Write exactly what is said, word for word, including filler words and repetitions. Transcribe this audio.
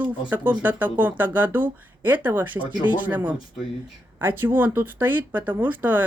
В таком-то, таком-то году этого А чого він шестилетнему. Тут стоїть? А чего он тут стоит? Потому что.